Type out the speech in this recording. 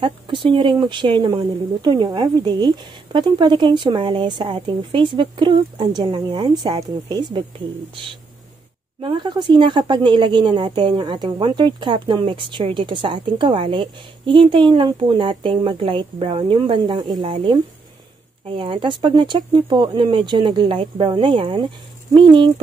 At gusto nyo rin mag-share ng mga niluluto nyo everyday, pwedeng-pwede kayong sumali sa ating Facebook group. Andyan lang yan sa ating Facebook page. Mga kakusina, kapag nailagay na natin yung ating 1/3 cup ng mixture dito sa ating kawali, hihintayin lang po natin mag-light brown yung bandang ilalim. Ayan. Tapos pag na-check nyo po na medyo nag-light brown na yan, meaning